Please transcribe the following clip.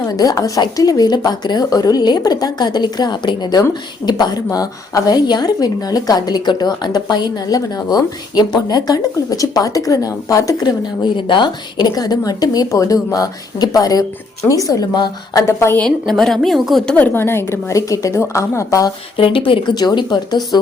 வந்து அவ ஃபேக்டரியில வேலை பார்க்குற ஒரு லேபர் தான் காதலிக்கிறா அப்படின்னதும், இங்க பாருமா, அவ யாரு வேணும்னாலும் காதலிக்கட்டும், அந்த பையன் நல்லவனாவும் என் பொண்ணை கண்ணுக்குள்ள வச்சு பாத்துக்கிறவனாவும் இருந்தா எனக்கு அது மட்டுமே போதுமா. இங்க பாரு, நீ சொல்லுமா, அந்த பையன் நம்ம ரம்யாவுக்கு ஒத்து வருவானாங்கிற மாதிரி கேட்டதும், ஆமாப்பா ரெண்டு பேருக்கு ஜோடி பொறுத்தம்.